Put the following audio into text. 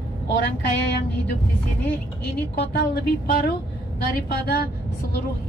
Orang kaya yang hidup di sini. Ini kota lebih baru daripada seluruh.